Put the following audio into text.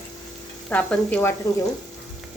तर आपण ते वाटण घेऊ.